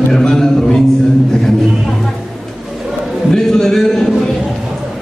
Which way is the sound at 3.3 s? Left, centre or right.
Centre.